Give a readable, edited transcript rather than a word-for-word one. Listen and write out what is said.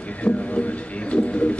You have on the table.